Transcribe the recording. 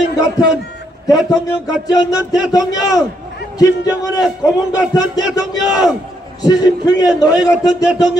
같은 대통령 같지 않는 대통령, 김정은의 고문 같은 대통령, 시진핑의 노예 같은 대통령.